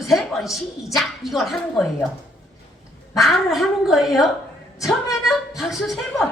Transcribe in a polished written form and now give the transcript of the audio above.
세 번 시작 이걸 하는 거예요. 말을 하는 거예요. 처음에는 박수 세 번.